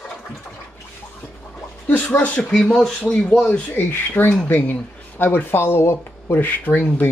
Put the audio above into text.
This recipe mostly was a string bean. I would follow up with a string bean.